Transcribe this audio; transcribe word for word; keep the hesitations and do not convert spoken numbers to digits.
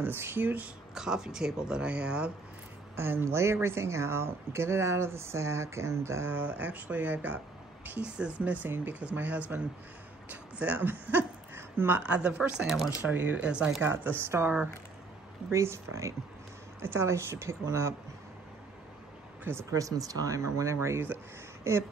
This huge coffee table that I have and lay everything out, get it out of the sack, and uh, actually I've got pieces missing because my husband took them. My, uh, the first thing I want to show you is I got the star wreath frame. I thought I should pick one up because of Christmas time or whenever I use it. It